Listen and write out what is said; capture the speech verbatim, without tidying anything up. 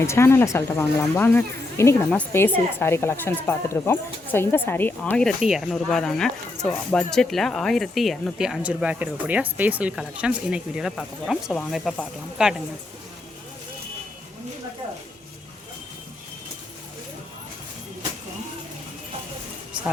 சேனலை அசால்ட்டாக வாங்கலாம் வாங்க. இன்றைக்கி நம்ம space silk saree collections பார்த்துட்ருக்கோம். ஸோ இந்த saree ஆயிரத்தி இரநூறுபா தாங்க. ஸோ பட்ஜெட்டில் ஆயிரத்தி இரநூத்தி அஞ்சு ரூபாய்க்கு இருக்கக்கூடிய space silk collections இன்றைக்கி வீடியோவில் பார்க்க போகிறோம். ஸோ வாங்க இப்போ பார்க்கலாம். காட்டுங்க.